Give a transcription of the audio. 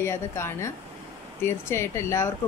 ചെയ്യാതെ കാണുക. തീർച്ചയായിട്ടും എല്ലാവർക്കും.